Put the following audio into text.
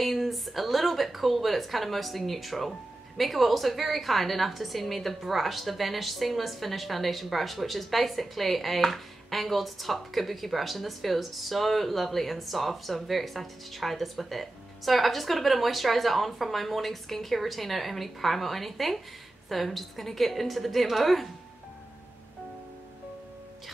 Leans a little bit cool, but it's kind of mostly neutral. Mecca were also very kind enough to send me the brush, the Vanish Seamless Finish Foundation Brush, which is basically a angled top kabuki brush, and this feels so lovely and soft, so I'm very excited to try this with it. So I've just got a bit of moisturizer on from my morning skincare routine. I don't have any primer or anything, so I'm just gonna get into the demo.